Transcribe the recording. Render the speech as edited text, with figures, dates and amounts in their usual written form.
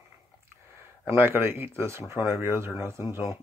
I'm not going to eat this in front of you or nothing, so.